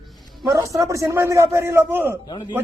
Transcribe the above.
మరి వస్తున్నప్పుడు సినిమా ఎందుకు ఆపారు ఈ లోపు?